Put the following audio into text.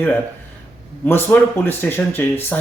घेऊयात म्हसवड पोलीस स्टेशनचे.